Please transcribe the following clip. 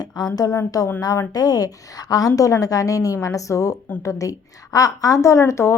ఆందోళనతో ఉన్నావంటే ఆందోళనగానే నీ మనసు ఉంటుంది. ఆ ఆందోళనతో.